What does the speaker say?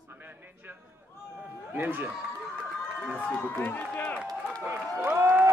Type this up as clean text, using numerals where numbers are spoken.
My man Ninja. Ninja. Merci beaucoup.